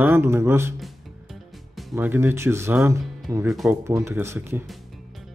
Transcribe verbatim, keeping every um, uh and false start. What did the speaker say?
O negócio magnetizado. Vamos ver qual ponta que é essa aqui.